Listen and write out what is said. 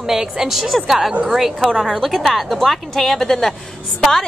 Mix, and she's just got a great coat on her. Look at that, the black and tan, but then the spotted.